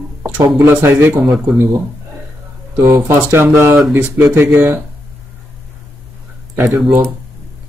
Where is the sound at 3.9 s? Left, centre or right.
Right.